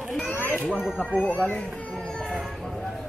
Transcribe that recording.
Buwan ko na puho galing.